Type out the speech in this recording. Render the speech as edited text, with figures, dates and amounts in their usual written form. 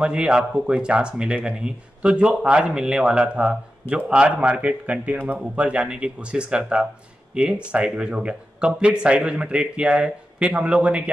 ही आपको कोई चांस मिलेगा नहीं। तो जो आज मिलने वाला था, जो आज मार्केट कंटिन्यू में ऊपर जाने की कोशिश करता, ये साइडवेज हो गया, कंप्लीट साइडवेज में ट्रेड किया है। फिर हम लोगों ने क्या